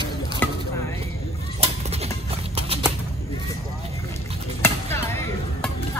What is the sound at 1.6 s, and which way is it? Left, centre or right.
Clip-clop, centre.